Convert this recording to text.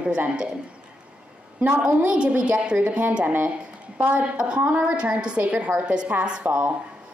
Presented. Not only did we get through the pandemic, but upon our return to Sacred Heart this past fall,